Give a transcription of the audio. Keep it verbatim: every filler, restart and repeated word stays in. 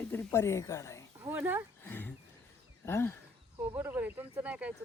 काहीतरी पर्याय काढाय. हो ना. हा. हो, बरोबर आहे तुमचं, नाही काय.